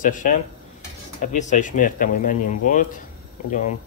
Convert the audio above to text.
Összesen, hát vissza is mértem, hogy mennyi volt. Nagyon.